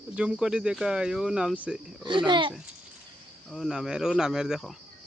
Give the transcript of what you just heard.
Zoom করে দেখাই, ও নামছে, ও নামছে, ও নামের, ও নামের দেখো।